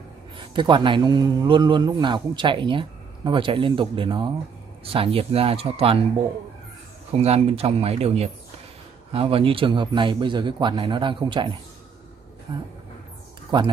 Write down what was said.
Cái quạt này luôn luôn lúc nào cũng chạy nhé, nó phải chạy liên tục để nó xả nhiệt ra cho toàn bộ không gian bên trong máy đều nhiệt. Đó, và như trường hợp này bây giờ cái quạt này nó đang không chạy này. Đó, cái quạt này.